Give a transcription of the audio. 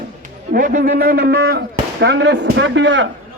ಇವತ್ತಿನ ದಿನ ನಮ್ಮ ಕಾಂಗ್ರೆಸ್ ಪಾರ್ಟಿಯ.